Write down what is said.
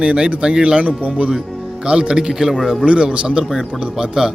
Night தங்கிடலான்னு போகும்போது கால் தடுக்கி கீழே விழுகிற ஒரு சந்தர்ப்பம் ஏற்பட்டது. பார்த்தா.